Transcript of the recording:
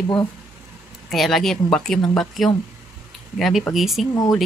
Kaya lagi akong vacuum ng vacuum. Grabe, pagising mo,